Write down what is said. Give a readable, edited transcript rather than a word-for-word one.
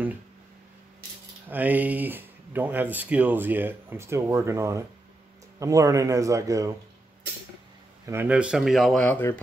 I don't have the skills yet. I'm still working on it. I'm learning as I go. And I know some of y'all out there